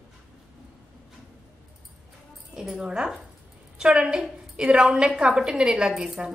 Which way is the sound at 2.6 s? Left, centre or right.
Centre.